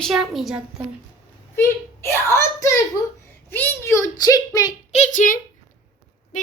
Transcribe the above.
Bir şey yapmayacaktım. Bir alt tarafı video çekmek için.